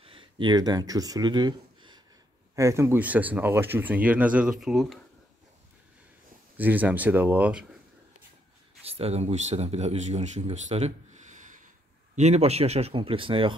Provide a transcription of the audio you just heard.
Yerdən kürsülüdür. Həyətin bu hissəsində ağac gül üçün yer nəzərdə tutulub. Zirzəmisi də var. İstərdim bu hissədən bir daha üz görünüşünü göstərim. Yeni Bakı yaşayış kompleksinə yaxın.